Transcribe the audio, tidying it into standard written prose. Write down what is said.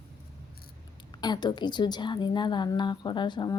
এত কিছু জানি না রান্না করার সময়।